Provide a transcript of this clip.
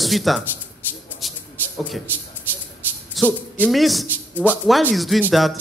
Sweeter. Okay. So it means while he's doing that,